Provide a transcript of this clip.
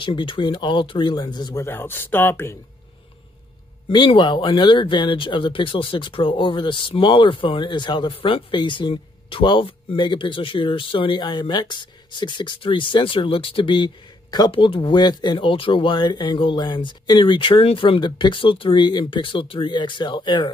Between all three lenses without stopping. Meanwhile, another advantage of the Pixel 6 Pro over the smaller phone is how the front-facing 12 megapixel shooter Sony IMX663 sensor looks to be coupled with an ultra-wide angle lens in a return from the Pixel 3 and Pixel 3 XL era.